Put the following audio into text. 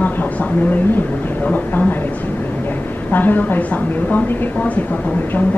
頭10秒你依然會見到綠燈喺你前面嘅，但係去到第10秒，當啲激光切割到去中間。